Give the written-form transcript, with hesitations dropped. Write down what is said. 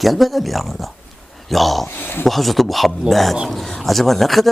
Gelmedi mi yanına? Ya bu Hazreti Muhammed acaba ne kadar